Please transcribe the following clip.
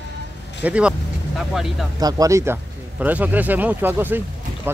¿Qué tipo? Tacuarita. Tacuarita. Sí. Pero eso crece mucho, algo así.